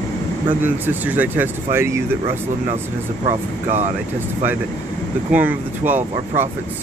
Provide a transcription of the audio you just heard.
Brothers and sisters, I testify to you that Russell M. Nelson is the prophet of God. I testify that the Quorum of the 12 are prophets.